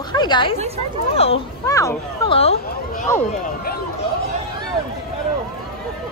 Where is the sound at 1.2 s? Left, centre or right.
Centre.